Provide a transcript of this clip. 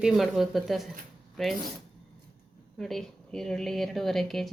ಮಾಡ್ಬೋದು ಗೊತ್ತಾ ಫ್ರೆಂಡ್ಸ್? ನೋಡಿ, ಈರುಳ್ಳಿ 2.5 ಕೆಜಿ.